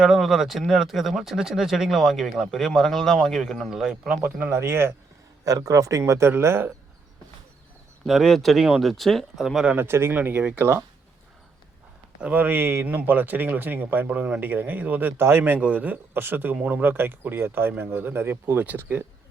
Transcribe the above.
இடம் அந்த சின்ன இடத்துக்கு ஏற்ற மாதிரி சின்ன சின்ன செடிங்களை வாங்கி வைக்கலாம். பெரிய மரங்கள் தான் வாங்கி வைக்கணும் இல்லை. இப்போலாம் பார்த்திங்கன்னா நிறைய ஏர்கிராஃப்டிங் மெத்தடில் நிறைய செடிங்க வந்துச்சு. அது மாதிரியான செடிங்களை நீங்கள் வைக்கலாம். அது மாதிரி இன்னும் பல செடிகளை வச்சு நீங்கள் பயன்படணும்னு நினைக்கிறேங்க. இது வந்து தாய் மேங்கோ. இது வருஷத்துக்கு 3 முறை காய்க்கக்கூடிய தாய் மேங்கோ. இது நிறைய பூ வச்சுருக்கு.